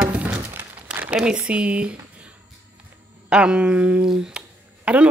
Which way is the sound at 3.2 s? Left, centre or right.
Centre.